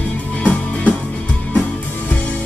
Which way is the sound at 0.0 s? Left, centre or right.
Left.